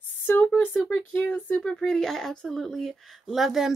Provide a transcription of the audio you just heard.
Super, super cute, super pretty. I absolutely love them.